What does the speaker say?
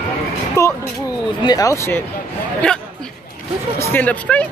Fuck the rules. Oh shit. Stand up straight.